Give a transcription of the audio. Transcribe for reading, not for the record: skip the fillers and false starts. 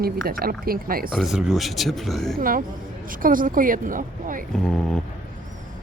Nie widać, ale piękna jest. Ale zrobiło się cieplej. No, szkoda, że tylko jedno. Oj.